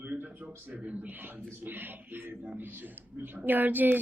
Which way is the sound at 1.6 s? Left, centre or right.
Right.